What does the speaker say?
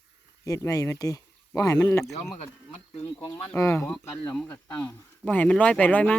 เฮ็ดไว้ว่าติบ่ให้มัน เดี๋ยวมันก็มันตึงของมัน เออ เกาะกันแล้วมันก็ตั้ง บ่ให้มันลอยไปลอยมา